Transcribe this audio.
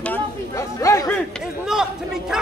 That's right. Is not to be.